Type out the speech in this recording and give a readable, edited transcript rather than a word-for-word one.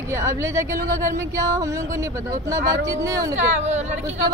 गया। अब ले जाके लोगों का घर में क्या हो हम लोगों को नहीं पता, उतना बातचीत नहीं होने दिया। उसके।